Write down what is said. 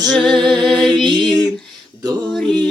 Же він.